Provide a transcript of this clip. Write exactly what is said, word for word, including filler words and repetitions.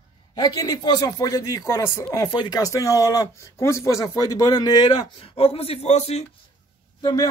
É que nem fosse uma folha de coração, uma folha de castanhola, como se fosse uma folha de bananeira, ou como se fosse também.